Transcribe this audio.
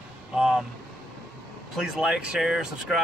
Please like, share, subscribe.